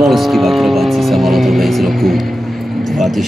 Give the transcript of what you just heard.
Polski w akrobacji samolotowej z roku 2000.